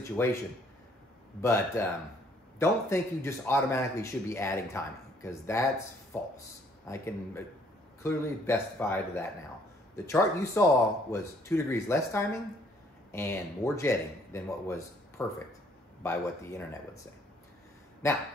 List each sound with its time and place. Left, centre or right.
0.1 s speech: centre
1.4 s speech: centre
6.9 s speech: centre
18.0 s speech: centre